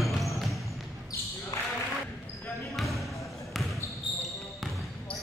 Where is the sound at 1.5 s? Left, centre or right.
Left.